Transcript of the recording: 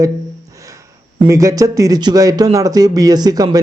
മികച്ച തിരിച്ചുകയറ്റം നടത്തിയ BSE company.